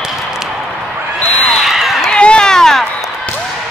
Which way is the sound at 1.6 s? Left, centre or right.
Centre.